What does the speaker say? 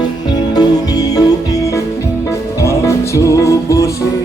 তুমিও কি আছো বসে?